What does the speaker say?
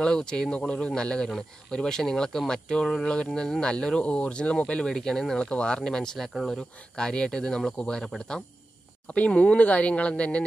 ചെയ്ത് നോക്കുന്ന ഒരു നല്ല കാര്യമാണ്. ഒരുപക്ഷെ നിങ്ങൾക്ക് മറ്റുള്ളവരിൽ നിന്ന് നല്ലൊരു ഒറിജിനൽ മൊബൈൽ മേടിക്കുകയാണെങ്കിൽ നിങ്ങൾക്ക് വാറണ്ടി മനസ്സിലാക്കാനുള്ളൊരു കാര്യമായിട്ട് ഇത് നമ്മൾക്ക് ഉപകാരപ്പെടുത്താം. അപ്പോൾ ഈ മൂന്ന് കാര്യങ്ങളും തന്നെ.